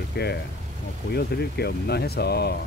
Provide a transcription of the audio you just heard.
게 보여드릴 게 없나 해서.